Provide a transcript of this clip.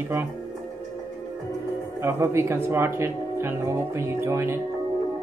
People. I hope you can watch it and I hope you join it.